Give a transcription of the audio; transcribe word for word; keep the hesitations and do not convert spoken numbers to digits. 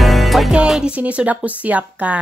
Oke, di sini sudah kusiapkan.